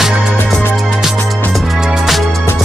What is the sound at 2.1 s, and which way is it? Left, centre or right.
Music, centre.